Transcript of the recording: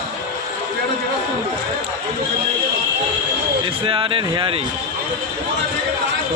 SR এর hearing.